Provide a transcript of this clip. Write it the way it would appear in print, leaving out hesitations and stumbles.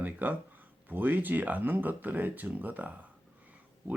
보이지 않는 것들의 증거다.